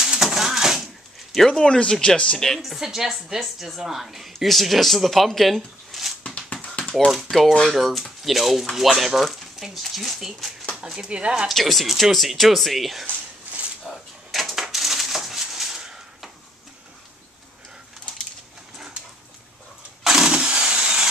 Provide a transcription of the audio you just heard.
Design. You're the one who suggested it. I didn't suggest this design. You suggested the pumpkin. Or gourd, or, you know, whatever. Thing's juicy. I'll give you that. Juicy, juicy, juicy. Okay.